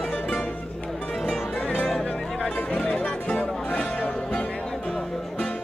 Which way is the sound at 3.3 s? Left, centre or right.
Left.